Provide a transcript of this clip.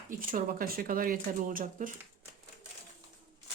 2 çorba kaşığı kadar yeterli olacaktır.